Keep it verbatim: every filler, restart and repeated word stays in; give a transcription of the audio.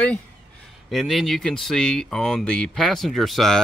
And then you can see on the passenger side,